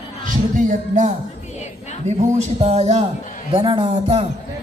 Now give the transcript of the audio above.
శృతియజ్ఞ విభూషితాయ Gananatha.